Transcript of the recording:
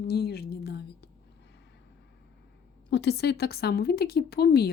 Ніжні навіть. От і цей так само, він такий помірний.